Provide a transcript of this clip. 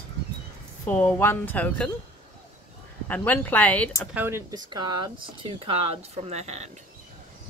For 1 token. And when played, opponent discards 2 cards from their hand.